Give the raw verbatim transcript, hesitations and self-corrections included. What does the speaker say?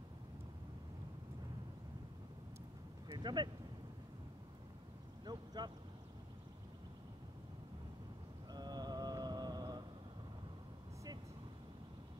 Okay, drop it. Nope, drop. Uh, sit.